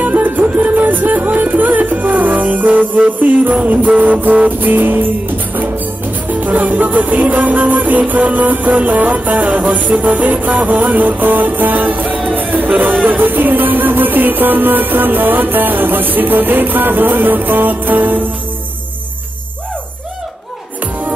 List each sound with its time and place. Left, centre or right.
0.0 s music: right
4.5 s music: right